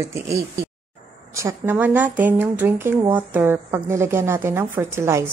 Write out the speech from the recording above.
38. Check naman natin yung drinking water pag nilagyan natin ng fertilizer.